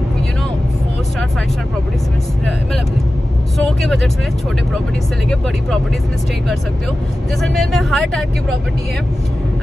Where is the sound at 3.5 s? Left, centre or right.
Centre.